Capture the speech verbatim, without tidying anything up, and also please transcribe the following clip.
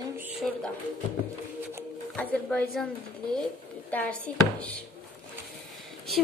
Şurada. Azərbaycan dili dərsi beş.